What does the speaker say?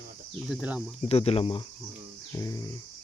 దుద్దులమ్మ. దుద్దులమ్మ.